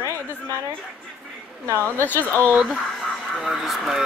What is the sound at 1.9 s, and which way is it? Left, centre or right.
Speech, left.